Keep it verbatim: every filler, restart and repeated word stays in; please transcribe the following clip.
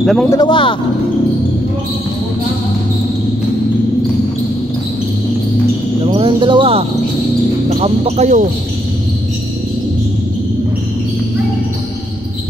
Lamang dalawa. Lamang na ng dalawa. Nakambak kayo.